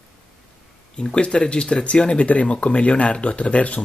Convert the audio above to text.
In questa registrazione vedremo come Leonardo, attraverso un